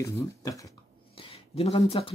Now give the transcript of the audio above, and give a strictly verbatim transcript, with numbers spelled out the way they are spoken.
من دقيقة. إذن غننتقل.